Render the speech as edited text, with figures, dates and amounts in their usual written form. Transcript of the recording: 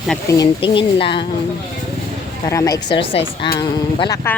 Nagtingin-tingin lang para ma-exercise ang balakang.